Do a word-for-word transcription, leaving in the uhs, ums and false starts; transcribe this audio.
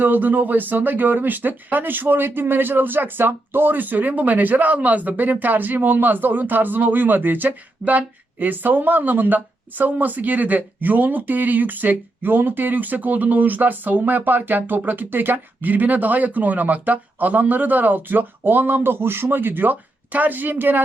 Olduğunu o pozisyonda görmüştük. Ben üç forvetli bir menajer alacaksam doğruyu söyleyeyim, bu menajeri almazdım. Benim tercihim olmazdı. Oyun tarzıma uymadığı için. Ben e, savunma anlamında savunması geride, yoğunluk değeri yüksek. Yoğunluk değeri yüksek olduğunda oyuncular savunma yaparken, top rakipteyken birbirine daha yakın oynamakta. Alanları daraltıyor. O anlamda hoşuma gidiyor. Tercihim genelde